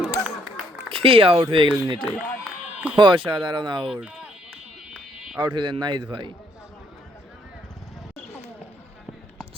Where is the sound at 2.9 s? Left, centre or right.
Right.